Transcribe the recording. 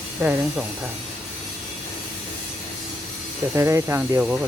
ได้ทั้งสองทาง แต่ถ้าได้ทางเดียวก็